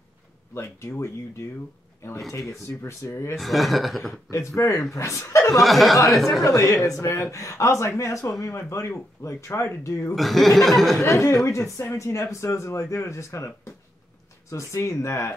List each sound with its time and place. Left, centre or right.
0.6 s speech: left
2.8 s speech: left
3.3 s chuckle: centre
4.6 s speech: left
5.6 s chuckle: centre
6.4 s speech: left
10.1 s chuckle: centre
11.1 s speech: left
14.5 s speech: left